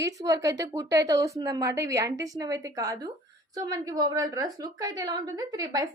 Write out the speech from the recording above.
Beads work అయితే కుట్టు అయితే వస్తుంది అనమాట. ఇవి అంటించినవి అయితే కాదు. సో మనకి overall dress look అయితే ఎలా ఉంటుంది? 3 బై.